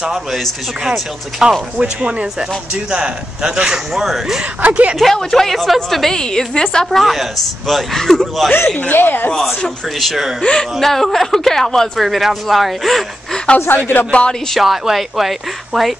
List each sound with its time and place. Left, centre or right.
0.1 s speech: centre
1.4 s speech: centre
4.0 s speech: centre
4.6 s speech: right
4.9 s speech: centre
6.1 s a woman's voice: centre
7.0 s speech: centre
8.7 s speech: left
9.9 s speech: centre
10.4 s a woman's voice: centre
13.7 s speech: left
14.6 s speech: centre